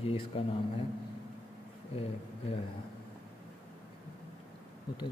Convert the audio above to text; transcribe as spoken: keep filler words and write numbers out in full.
ये इसका नाम है। तो।